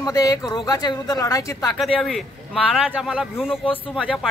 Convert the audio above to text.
मध्ये एक रोगाच्या विरुद्ध लढायची ताकद यावी. महाराज, आम्हाला भिवू नकोस, तू माझ्या.